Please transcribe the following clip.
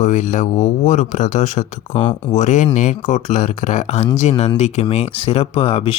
கோவிலில் ஒவ்வொரு பிரதோஷத்துக்கும் ஒரே நேர்கோட்டில் இருக்கிற 5 நந்திக்குமே சிறப்பு.